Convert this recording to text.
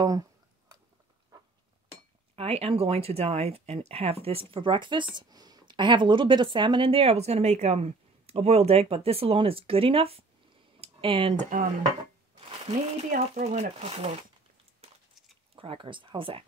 I am going to dive and have this for breakfast. I have a little bit of salmon in there. I was going to make a boiled egg, but this alone is good enough. And maybe I'll throw in a couple of crackers. How's that?